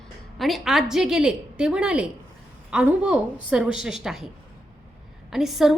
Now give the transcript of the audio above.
आणि आज जे गेले ते म्हणाले, अनुभव सर्वश्रेष्ठ आहे आणि सर्व.